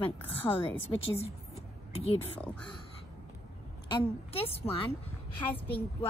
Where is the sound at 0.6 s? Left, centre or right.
Centre.